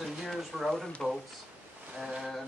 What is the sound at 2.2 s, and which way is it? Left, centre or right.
Mantra, centre.